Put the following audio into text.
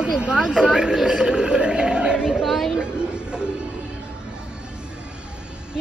Okay, Bog Zombie is still working very fine.